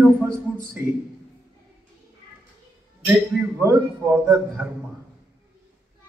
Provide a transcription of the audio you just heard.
Of us would say that we work for the dharma.